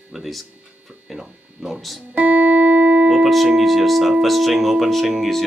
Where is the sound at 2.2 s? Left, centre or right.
Right.